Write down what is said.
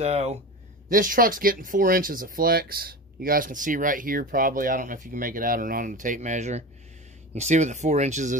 So this truck's getting 4 inches of flex. You guys can see right here probably. I don't know if you can make it out or not on the tape measure. You can see where the 4 inches